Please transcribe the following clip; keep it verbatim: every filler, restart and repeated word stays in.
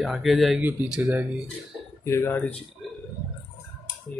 आगे जाएगी और पीछे जाएगी। ये गाड़ी।